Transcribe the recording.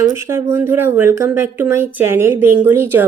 নমস্কার বন্ধুরা, welcome back to my channel Bengali job.